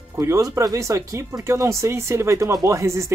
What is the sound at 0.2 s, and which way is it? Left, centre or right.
Speech, right.